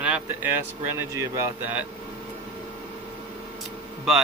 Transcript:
I have to ask Renogy about that. But